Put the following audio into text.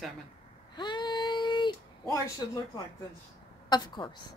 Salmon. Hi. Well, I should look like this. Of course.